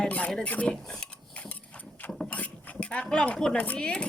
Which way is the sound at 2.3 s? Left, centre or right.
Centre.